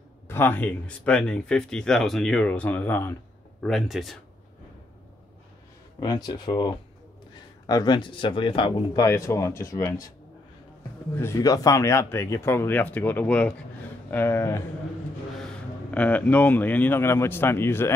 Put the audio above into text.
Buying, spending 50,000 euros on a van, rent it. Rent it for, I'd rent it severally. In fact, I wouldn't buy it all, I'd just rent. Because if you've got a family that big, you probably have to go to work normally, and you're not going to have much time to use it.